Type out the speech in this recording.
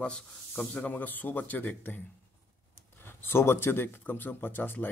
पास कम से कम अगर 100 बच्चे देखते हैं, 100 बच्चे देखते कम से कम 50 लाइक।